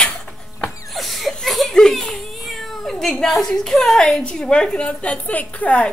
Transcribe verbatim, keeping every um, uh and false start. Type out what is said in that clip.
Dig, dig, now she's crying. She's working up that fake cry.